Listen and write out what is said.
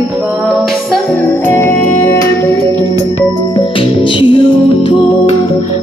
Vào sân em chiều thu.